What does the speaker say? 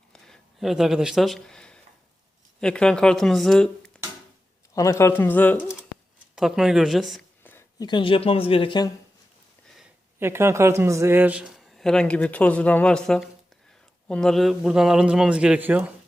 Evet arkadaşlar, ekran kartımızı anakartımıza takmayı göreceğiz. İlk önce yapmamız gereken, ekran kartımızda eğer herhangi bir toz falan varsa onları buradan arındırmamız gerekiyor.